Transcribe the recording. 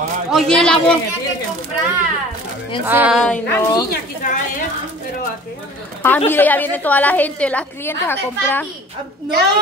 Oye, la voz. En serio. Ay, no. La niña quizá es, pero aquí. Ah, mire, ya viene toda la gente, las clientes a comprar. No.